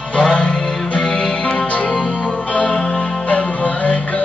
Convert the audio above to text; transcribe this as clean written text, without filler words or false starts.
My Redeemer and my God.